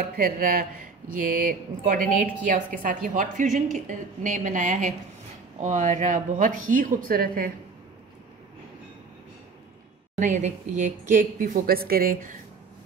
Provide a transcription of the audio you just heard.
फिर ये कोऑर्डिनेट किया उसके साथ। ये हॉट फ्यूजन ने बनाया है और बहुत ही खूबसूरत है। ये देख, ये केक भी फोकस करें।